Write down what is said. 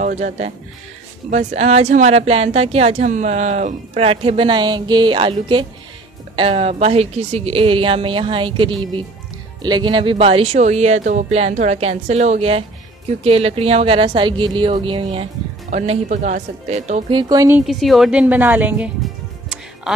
हो जाता है। बस आज हमारा प्लान था कि आज हम पराठे बनाएंगे आलू के बाहर किसी एरिया में, यहाँ ही करीब ही, लेकिन अभी बारिश हो गई है तो वो प्लान थोड़ा कैंसिल हो गया है क्योंकि लकड़ियाँ वगैरह सारी गीली हो गई हुई हैं और नहीं पका सकते। तो फिर कोई नहीं, किसी और दिन बना लेंगे।